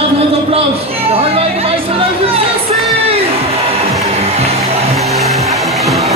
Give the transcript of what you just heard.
Een applaus. De Harderwijker 2016!